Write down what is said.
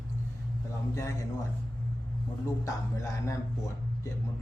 แต่เราไม่ใช่ให้ใครนวด มดลูกต่ำเวลานั่นปวดเจ็บมด